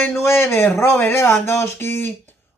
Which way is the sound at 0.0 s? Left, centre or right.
Left.